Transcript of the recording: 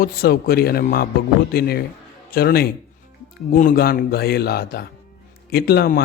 ઉત્સવ કરી અને મા ભગવતીને ચરણે ગુણગાન ગાયેલા હતા. એટલા.